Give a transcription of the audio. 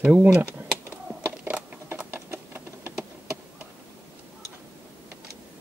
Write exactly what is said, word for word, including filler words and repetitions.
È una.